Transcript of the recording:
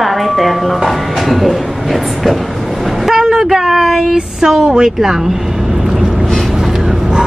Parang terno. Okay, let's go. Hello guys! So, wait lang.